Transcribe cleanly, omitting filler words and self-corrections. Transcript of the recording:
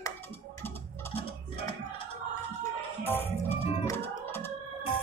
(no speech)